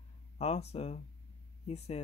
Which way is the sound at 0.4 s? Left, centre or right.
Left.